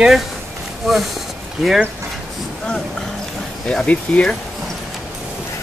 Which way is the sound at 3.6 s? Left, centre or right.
Centre.